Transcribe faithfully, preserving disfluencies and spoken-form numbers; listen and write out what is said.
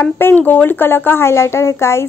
Champagne gold colour का highlighter है guys.